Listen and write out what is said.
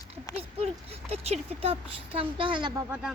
Biz burada kirpi tapmışıq, tam da hələ babadan.